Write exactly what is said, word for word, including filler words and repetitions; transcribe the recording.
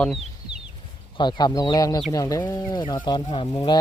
ค่อยค่ำลงแรงเด้อพี่น้องเด้อเนาะตอนหาโมงแรง